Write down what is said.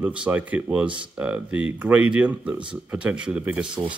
Looks like it was the gradient that was potentially the biggest source.